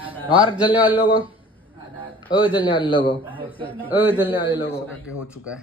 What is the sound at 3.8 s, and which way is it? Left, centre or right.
Speech, centre.